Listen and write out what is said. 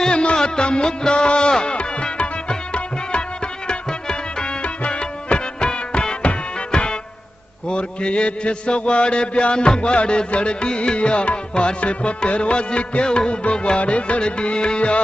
ماتم وکړه. کور کې یې چې څه غواړې بیا نه غواړې زړګیه، خوار شې په پیروزي کې اوبه غواړې زړګیه.